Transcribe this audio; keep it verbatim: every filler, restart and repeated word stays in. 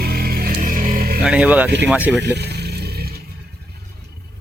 आणि हे बघा किती मासे भेटलेत.